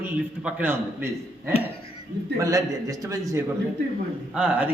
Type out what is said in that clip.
Lift పక్కనే ఉంది, please. మళ్ళీ డిస్టర్బెన్స్ చేయకూడదు. అది.